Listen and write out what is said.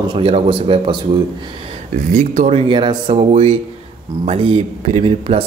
Nisɔndiyara kosɛbɛ parce que victoire in kɛra sababu ye Mali ye première place.